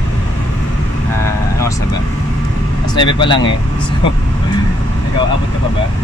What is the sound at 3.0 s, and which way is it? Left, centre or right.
Speech, centre.